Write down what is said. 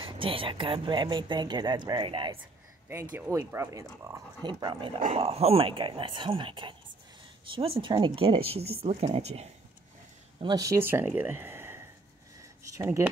She's a good baby. Thank you. That's very nice. Thank you. Oh, he brought me the ball. He brought me the ball. Oh, my goodness. Oh, my goodness. She wasn't trying to get it. She's just looking at you. Unless she is trying to get it. She's trying to get